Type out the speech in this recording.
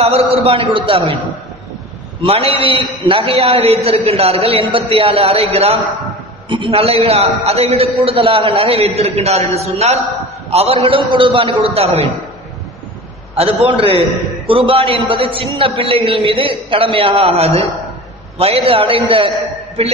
அவர் குர்பானி கொடுத்தாக வேண்டும். மனைவி நகையாக வைத்திருக்கின்றார்கள், 86 அரை கிராம் அதை விட கூடுதலாக நகை வைத்திருக்கின்றார் என்று சொன்னால் அவர்களும் குர்பானி கொடுத்தாக வேண்டும். அதுபோன்று குர்பானி என்பது சின்ன பிள்ளைகள் மீது கடமையாக ஆகாது. வயது அடைந்த பிள்ளை.